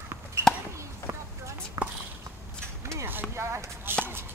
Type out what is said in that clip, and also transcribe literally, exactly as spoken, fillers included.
Really, you stopped running? Me, I, I, I did.